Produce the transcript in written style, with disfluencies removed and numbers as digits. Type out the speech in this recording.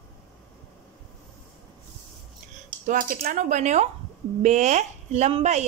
તો આ કેટલાનો બન્યો? બે લંબાઈ.